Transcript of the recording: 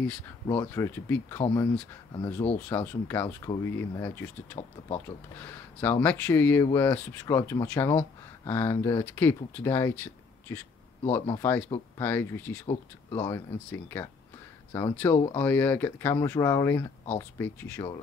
Right through to big commons, and there's also some ghost curry in there just to top the pot up. So make sure you subscribe to my channel, and to keep up to date, just like my Facebook page, which is Hooked, Line and Sinker. So until I get the cameras rolling, I'll speak to you shortly.